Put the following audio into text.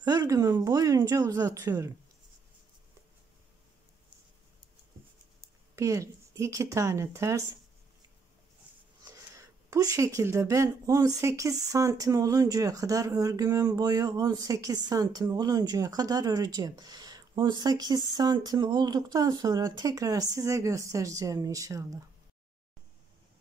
Örgümün boyunca uzatıyorum. 1, 2 tane ters. Bu şekilde ben 18 santim oluncaya kadar, örgümün boyu 18 santim oluncaya kadar öreceğim. 18 santim olduktan sonra tekrar size göstereceğim inşallah.